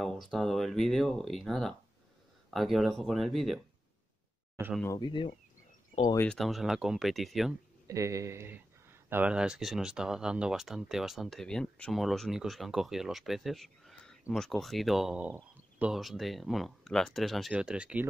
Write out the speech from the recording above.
Gustado el vídeo y nada, aquí os dejo con el vídeo. Es un nuevo vídeo. Hoy estamos en la competición. La verdad es que se nos estaba dando bastante, bastante bien. Somos los únicos que han cogido los peces. Hemos cogido dos de... Bueno, las tres han sido de 3 kilos.